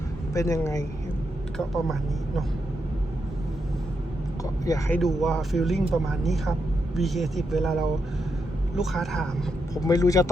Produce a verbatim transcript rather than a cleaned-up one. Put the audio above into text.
เป็นยังไง ก็ประมาณนี้เนาะ ก็อยากให้ดูว่า feeling ประมาณนี้ครับ วี เค สิบ เวลาเรา ลูกค้าถาม ผมไม่รู้จะตอบ